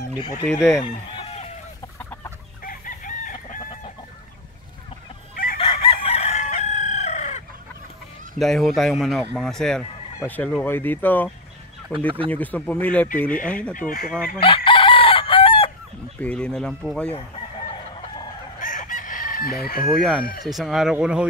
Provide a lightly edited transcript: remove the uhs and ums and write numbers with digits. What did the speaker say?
Hindi puti din. Dahil ho tayong manok mga sir. Pasyal ho kayo dito. Kung dito nyo gustong pumili, pili. Ay, natuto ka pa. Pili na lang po kayo. Dahil pa ho yan. Sa isang araw ko na ho.